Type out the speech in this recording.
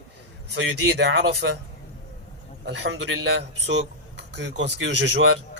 Foi o dia da Arafah. Alhamdulillah, a pessoa que conseguiu jejuar.